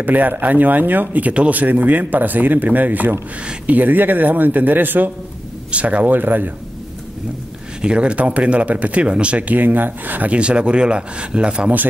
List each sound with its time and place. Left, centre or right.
0.0 s speech: right
5.7 s speech: right
7.8 s speech: right
10.3 s speech: right